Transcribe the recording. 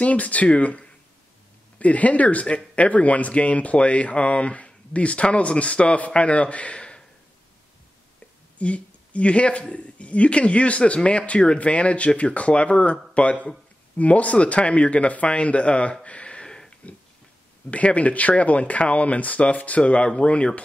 It hinders everyone's gameplay. These tunnels and stuff, I don't know. You can use this map to your advantage if you're clever, but most of the time you're going to find having to travel in column and stuff to ruin your